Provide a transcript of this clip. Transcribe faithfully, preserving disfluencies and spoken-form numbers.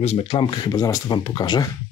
Wezmę klamkę, chyba zaraz to Wam pokażę.